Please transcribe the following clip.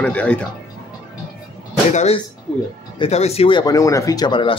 Ahí está. Esta vez sí voy a poner una ficha para la